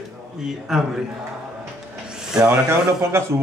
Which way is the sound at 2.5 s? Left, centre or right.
Right.